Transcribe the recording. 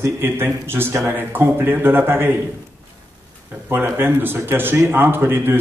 Éteint jusqu'à l'arrêt complet de l'appareil. Pas la peine de se cacher entre les deux.